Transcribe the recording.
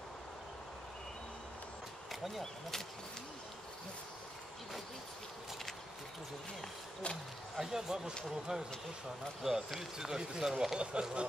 Понятно, на пути. И в то же время. А я бабушку ругаю за то, что она Да, три цветочка сорвала.